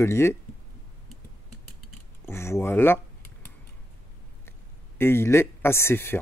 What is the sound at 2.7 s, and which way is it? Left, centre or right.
Speech, left.